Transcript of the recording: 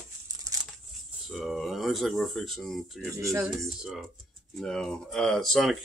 So it looks like we're fixing to get busy. So no, Sonic.